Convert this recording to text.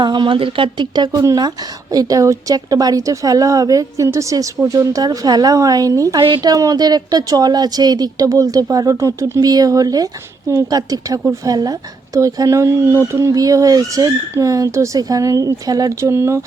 আমাদের কার্তিক ঠাকুর না, এটা হচ্ছে একটা বাড়িতে ফেলা হবে, কিন্তু শেষ পর্যন্ত আর ফেলা হয়নি। আর এটা আমাদের একটা চল আছে এই দিকটা বলতে পারো, নতুন বিয়ে হলে কার্তিক ঠাকুর ফেলা। তো এখানেও নতুন বিয়ে হয়েছে, তো সেখানে ফেলার জন্য।